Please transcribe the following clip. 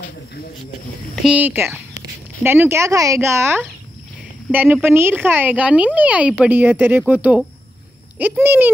ठीक है। डैनू क्या खाएगा? डैनू पनीर खाएगा। नींद आई पड़ी है तेरे को तो, इतनी।